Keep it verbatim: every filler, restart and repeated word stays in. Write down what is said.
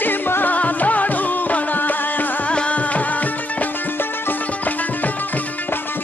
مان لاڙو وڻايان.